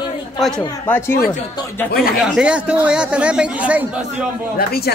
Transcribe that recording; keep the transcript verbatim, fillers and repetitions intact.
Ocho, va chivo. Ocho, ya estuvo, ya. Sí, ya estuvo, ya tenés veintiséis. La bicha.